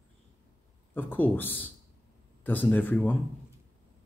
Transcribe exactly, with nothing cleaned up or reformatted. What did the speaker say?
Of course. Doesn't everyone?